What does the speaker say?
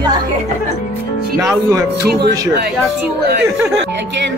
Now you have two wishes. Yeah, two wishes. Again.